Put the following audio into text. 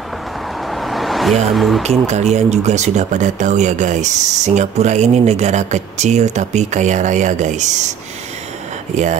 Ya, mungkin kalian juga sudah pada tahu ya guys, Singapura ini negara kecil tapi kaya raya guys. Ya,